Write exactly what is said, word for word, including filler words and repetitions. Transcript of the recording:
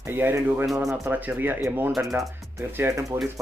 അയ്യായിരം രൂപ എന്ന് പറയുന്നത് അത്ര ചെറിയ എമൗണ്ട് അല്ല. തീർച്ചയായിട്ടും പോലീസ്.